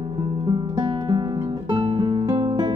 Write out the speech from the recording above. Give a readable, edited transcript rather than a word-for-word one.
(no speech)